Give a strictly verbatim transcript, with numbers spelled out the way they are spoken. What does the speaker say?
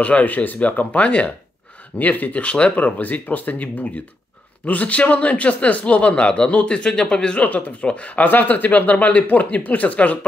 Уважающая себя компания нефть этих шлепперов возить просто не будет. Ну зачем оно им, честное слово, надо? Ну ты сегодня повезешь это все, а завтра тебя в нормальный порт не пустят, скажут: